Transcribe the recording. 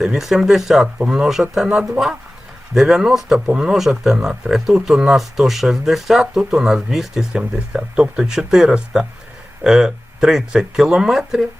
80 помножити на 2, 90 помножити на 3. Тут у нас 160, тут у нас 270. Тобто 430 кілометрів.